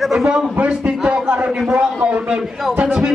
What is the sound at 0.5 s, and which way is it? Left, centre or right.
Speech, right.